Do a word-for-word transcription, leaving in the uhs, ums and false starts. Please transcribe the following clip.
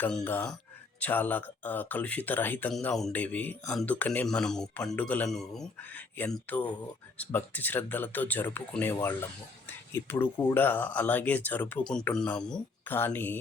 గంగా చాలా కలుషిత రహితంగా ఉండేవి. అందుకనే మనము పండుగలను ఎంతో భక్తి శ్రద్ధలతో జరుపుకునే వాళ్ళము. ఇప్పుడు కూడా అలాగే జరుపుకుంటున్నాము. కానీ.